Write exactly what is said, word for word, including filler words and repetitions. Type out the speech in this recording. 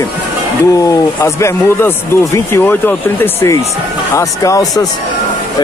Do, as bermudas do vinte e oito ao trinta e seis. As calças